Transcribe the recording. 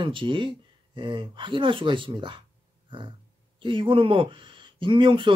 지 확인할 수가 있습니다. 이거는 뭐 익명성.